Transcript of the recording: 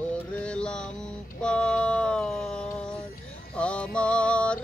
করলাম পার আমার।